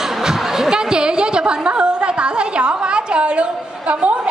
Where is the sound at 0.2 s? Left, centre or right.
Centre.